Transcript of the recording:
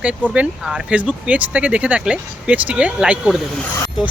করবেন, আর Facebook page থেকে দেখে থাকলে পেজটিকে লাইক করে দেবেন। তো।